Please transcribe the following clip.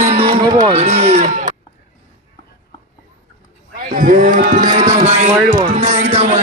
No ball. आणि हो, पुन्हा एकदा wide. Wide ball. पुन्हा एकदा.